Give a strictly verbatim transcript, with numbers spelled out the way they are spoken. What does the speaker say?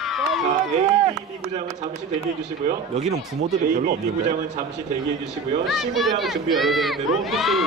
자, A, B, D 구장은 잠시 대기해 주시고요. 여기는 부모들이 별로 A, B, D 없는데. 구장은 잠시 대기해 주시고요. C 구장 준비 완료되는 대로 휘슬.